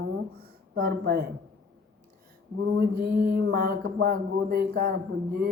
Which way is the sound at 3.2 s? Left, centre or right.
Right.